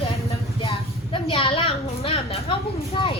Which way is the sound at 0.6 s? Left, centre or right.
Centre.